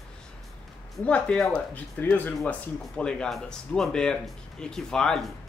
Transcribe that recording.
Uma tela de 3,5 polegadas do Anbernic equivale